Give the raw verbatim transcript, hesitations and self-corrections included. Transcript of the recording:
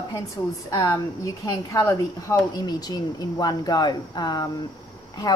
Pencils, um, you can colour the whole image in, in one go. Um,